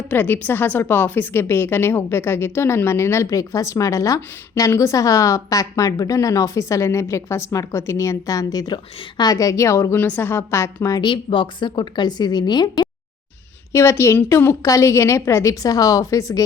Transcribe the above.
ಪ್ರದೀಪ್ ಸಹ ಸ್ವಲ್ಪ ಆಫೀಸ್ಗೆ ಬೇಗನೆ ಹೋಗಬೇಕಾಗಿತ್ತು. ನಾನು ಮನೆಯಲ್ಲಿ ಬ್ರೇಕ್ಫಾಸ್ಟ್ ಮಾಡಲ್ಲ, ನನಗೂ ಸಹ ಪ್ಯಾಕ್ ಮಾಡಿಬಿಟ್ಟು ನಾನು ಆಫೀಸಲ್ಲೇ ಬ್ರೇಕ್ಫಾಸ್ಟ್ ಮಾಡ್ಕೋತೀನಿ ಅಂತ ಅಂದಿದ್ರು. ಹಾಗಾಗಿ ಅವ್ರಿಗೂ ಸಹ ಪ್ಯಾಕ್ ಮಾಡಿ ಬಾಕ್ಸ್ ಕೊಟ್ಟು ಕಳಿಸಿದ್ದೀನಿ. ಇವತ್ತು 8:45ಗೆ ಪ್ರದೀಪ್ ಸಹ ಆಫೀಸ್ಗೆ.